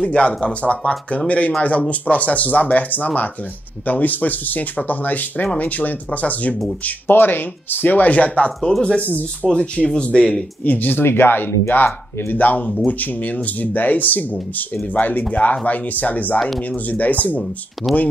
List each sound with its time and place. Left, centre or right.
0.0 s speech: left
7.1 s speech: left
9.5 s speech: left
10.6 s speech: left
11.1 s speech: left
16.3 s speech: centre
16.9 s speech: left